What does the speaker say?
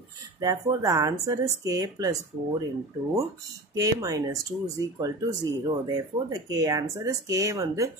Therefore, the answer is k plus 4 into k minus 2 is equal to 0. Therefore, the k answer is k வந்து.